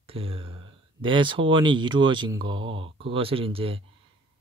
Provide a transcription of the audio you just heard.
내 소원이 이루어진 거, 그것을 이제